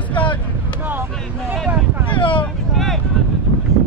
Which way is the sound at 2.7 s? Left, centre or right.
Centre.